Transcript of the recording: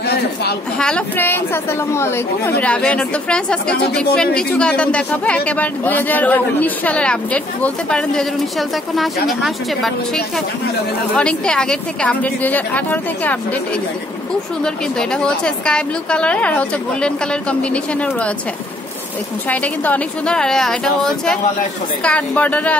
Hello friends, আসসালামু আলাইকুম। আমি রাবেয়া নূর। তো ফ্রেন্ডস, আজকে হচ্ছে ডিফারেন্ট কিছু কাতান দেখাবো, একেবারে 2019 সালের আপডেট বলতে পারেন। 2019 সাল তো এখন আসেনি, আসছে, বাট সেই অনেকটাই আগের থেকে আপডেট, 2018 থেকে আপডেট। এই খুব সুন্দর কিন্তু, এটা হচ্ছে sky blue colour আর হচ্ছে গোল্ডেন কালার কম্বিনেশনের রয়েছে। দেখুন শাড়িটা কিন্তু অনেক সুন্দর। আর এটা হচ্ছে স্কার্ট বর্ডারে।